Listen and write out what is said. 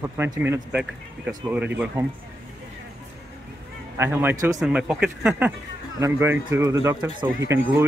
For 20 minutes back, because we already were home. I have my tooth in my pocket and I'm going to the doctor so he can glue.